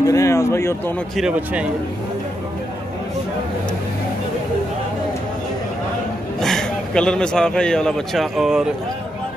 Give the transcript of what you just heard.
करें भाई, और दोनों खीरे बच्चे हैं। ये कलर में साफ है ये वाला बच्चा और।